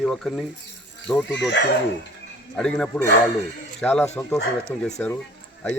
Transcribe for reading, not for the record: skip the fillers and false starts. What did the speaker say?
ఒక్కరిని door to door తిరిగి అడిగినప్పుడు వాళ్ళు చాలా సంతోషం వ్యక్తం చేశారు. అయ్యా.